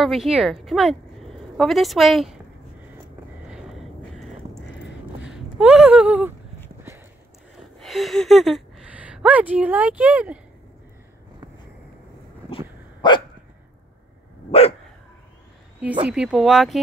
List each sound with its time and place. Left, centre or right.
0.0 s speech: centre
3.4 s a sound: centre
5.2 s speech: centre
7.5 s speech: centre
12.4 s dog: left
16.1 s speech: centre